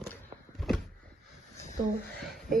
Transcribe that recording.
তো।